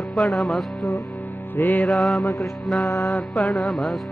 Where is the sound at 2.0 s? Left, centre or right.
Centre.